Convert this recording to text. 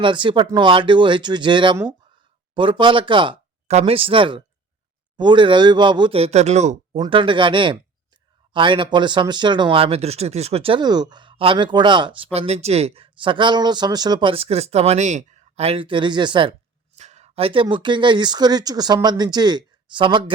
Narsipatnam RDO HV Jayaramu, పురపాలక commissioner Pudi Ravibabu తదితరులు ఉంటుండగానే ఆయన పలు సమస్యలను ఆమె దృష్టికి తీసుకొచ్చారు. ఆమె కూడా స్పందించి సకాలంలో సమస్యలు పరిష్కరిస్తామని ఆయనకు తెలియజేశారు. అయితే ముఖ్యంగా ఇసుక రీచ్కు సంబంధించి సమగ్ర